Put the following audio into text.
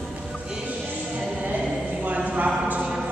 And then you want to drop into your